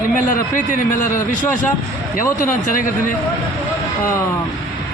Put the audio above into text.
ನಿಮ್ಮೆಲ್ಲರ ಪ್ರೀತಿ, ನಿಮ್ಮೆಲ್ಲರ ವಿಶ್ವಾಸ. ಯಾವತ್ತೂ ನಾನು ಚೆನ್ನಾಗಿರ್ತೀನಿ.